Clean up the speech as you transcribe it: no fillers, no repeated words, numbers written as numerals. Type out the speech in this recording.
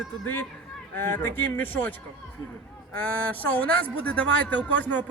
Туди таким мішочком. Що у нас буде, давайте у кожного.